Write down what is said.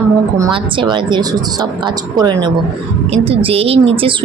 ঘুমাচ্ছে, এবার ধীরে সুস্থে সব কাজ করে নেব। কিন্তু যেই নিচে।